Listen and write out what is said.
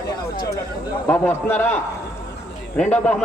బాబు వస్తున్నారా? రెండో బహుమతి.